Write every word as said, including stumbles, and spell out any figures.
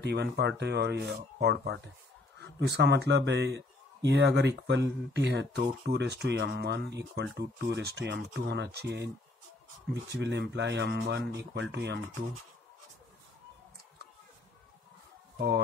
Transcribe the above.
Even part है और ये ऑड पार्ट है। तो इसका मतलब है ये अगर इक्वलिटी है तो two raise to m one equal to two raise to m two होना चाहिए, which will imply m one equal to m two. और।